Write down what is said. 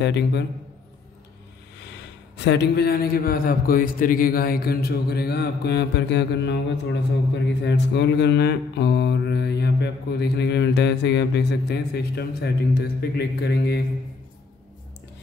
Setting पर। Setting पे जाने के बाद आपको इस तरीके का आइकन शो करेगा। आपको यहाँ पर क्या करना होगा, थोड़ा सा ऊपर की साइड स्क्रॉल करना है और यहाँ पे आपको देखने के लिए मिलता है, जैसे कि आप देख सकते हैं सिस्टम सेटिंग, तो इस पर क्लिक करेंगे।